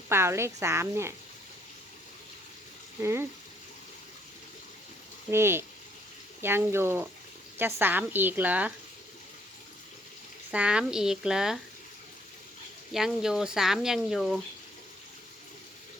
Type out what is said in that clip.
เปล่าเลข3เนี่ย ฮะ นี่ ยังอยู่จะ3อีกเหรอ3อีกเหรอ ยังอยู่3ยังอยู่